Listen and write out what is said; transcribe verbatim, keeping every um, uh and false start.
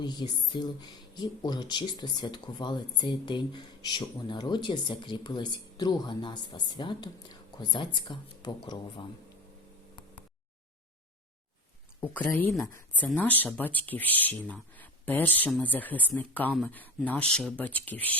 Її силу і урочисто святкували цей день, що у народі закріпилась друга назва свята – Козацька Покрова. Україна – це наша батьківщина. Першими захисниками нашої батьківщини.